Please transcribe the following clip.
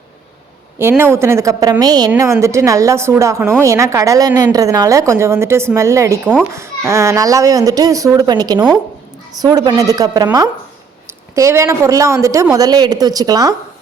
எண்ணெய் ஊற்றுனதுக்கப்புறமே எண்ணெய் வந்துட்டு நல்லா சூடாகணும். ஏன்னா கடலை எண்ணெய்ன்றதுனால கொஞ்சம் வந்துட்டு ஸ்மெல் அடிக்கும். நல்லாவே வந்துட்டு சூடு பண்ணிக்கணும். சூடு பண்ணதுக்கப்புறமா தேவையான பொருளாக வந்துட்டு முதல்ல எடுத்து வச்சுக்கலாம்.